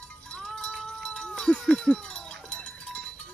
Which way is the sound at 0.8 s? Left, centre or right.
Centre.